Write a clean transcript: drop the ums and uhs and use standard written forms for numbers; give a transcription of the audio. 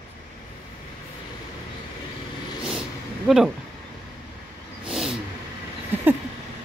गुदुं।